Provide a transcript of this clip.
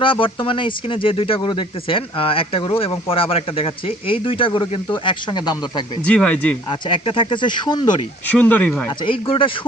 বর্তমানে স্ক্রিনে যে দুইটা গরু দেখতেছেন, একটা গরু এবং পরে আবার একটা দেখাচ্ছি, এই দুইটা গরু কিন্তু একসঙ্গে দাম দর থাকবে। জি ভাই জি। আচ্ছা, একটা থাকতেছে সুন্দরী। সুন্দরী ভাই। আচ্ছা, এই গরুটা।